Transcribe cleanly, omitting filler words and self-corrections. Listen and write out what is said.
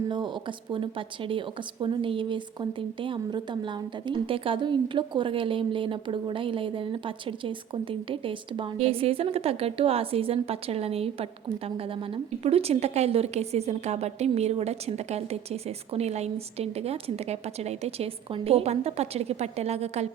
ఒక స్పూను పచ్చడి, ఒక స్పూను నెయ్యి వేసుకొని తింటే అమృతంలా ఉంటుంది. అంతేకాదు ఇంట్లో కూరగాయలు ఏం లేనప్పుడు కూడా ఇలా ఏదైనా పచ్చడి చేసుకొని తింటే టేస్ట్ బాగుంటుంది. ఏ సీజన్కి తగ్గట్టు ఆ సీజన్ పచ్చళ్ళు అనేవి పట్టుకుంటాం కదా మనం. ఇప్పుడు చింతకాయలు దొరికే సీజన్ కాబట్టి మీరు కూడా చింతకాయలు తెచ్చేసేసుకొని ఇలా ఇన్స్టెంట్గా చింతకాయ పచ్చడి అయితే చేసుకోండి. పోపంతా పచ్చడికి పట్టేలాగా కలిపి.